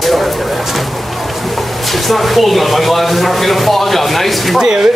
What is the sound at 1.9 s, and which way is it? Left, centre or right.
Speech, centre.